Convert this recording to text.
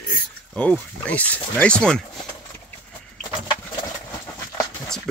Oh, nice. Nice one. That's a